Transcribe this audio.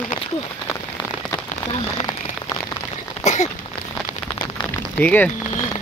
ठीक है।